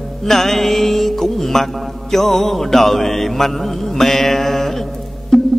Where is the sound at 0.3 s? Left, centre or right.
Centre.